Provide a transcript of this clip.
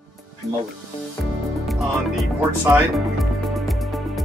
Motor. On the port side.